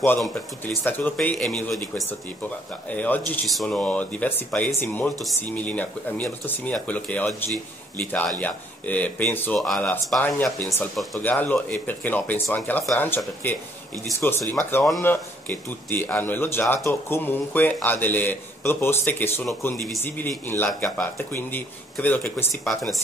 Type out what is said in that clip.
Quorum per tutti gli stati europei e misure di questo tipo. Guarda, oggi ci sono diversi paesi molto simili a quello che è oggi l'Italia. Penso alla Spagna, penso al Portogallo e perché no, penso anche alla Francia, perché il discorso di Macron, che tutti hanno elogiato, comunque ha delle proposte che sono condivisibili in larga parte, quindi credo che questi partner